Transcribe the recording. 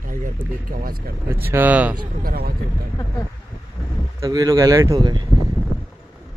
Tiger को देख के आवाज करते हैं। अच्छा। इस प्रकार आवाज होता है। तब ये लोग अलर्ट हो गए।